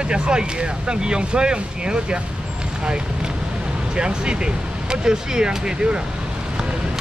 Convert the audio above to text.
食帅鱼的啦，转去用吹用钱好食。来，一人四块，我招四个人摕著啦。